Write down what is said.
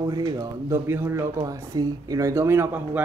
Aburrido, dos viejos locos así, y no hay dominó para jugar.